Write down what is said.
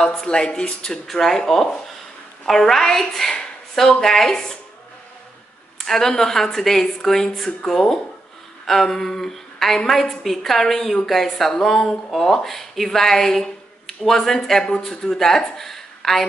Out like this to dry up. All right, so guys, I don't know how today is going to go. I might be carrying you guys along, or if I wasn't able to do that, I